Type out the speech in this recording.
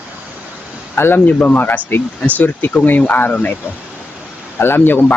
Alam niyo ba mga kastig, ang swerte ko ngayong araw na ito. Alam niyo kung bakit?